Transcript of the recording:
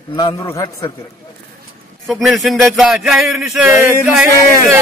नांदूरघाट circle. Swapnil शिंदेचा जाहीर निषेध, जाहीर.